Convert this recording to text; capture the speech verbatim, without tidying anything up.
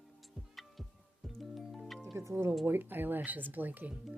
Look at the little white eyelashes blinking.